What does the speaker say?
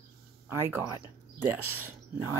I got this. Now,